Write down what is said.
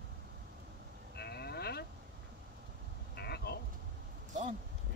Oh. It's on.